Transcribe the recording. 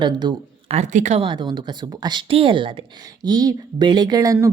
ಆರ್ಥಿಕವಾದ ಒಂದು ಕಸುಬು. ಅಷ್ಟೇ ಅಲ್ಲದೆ ಈ ಬೆಳೆಗಳನ್ನು.